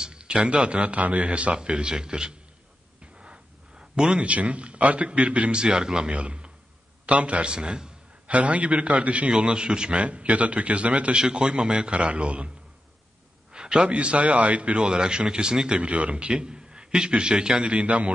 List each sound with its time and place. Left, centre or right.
0.0 s speech: right
1.5 s a man's voice: right
3.2 s a sound: right
4.3 s a man's voice: right; by 6.1 s centre
6.1 s a man's voice: right
8.3 s a man's voice: right
9.3 s a man's voice: right
10.0 s a man's voice: right
11.1 s a man's voice: centre
13.5 s a sound: right
13.8 s a man's voice: right
15.8 s a man's voice: right
17.6 s a man's voice: right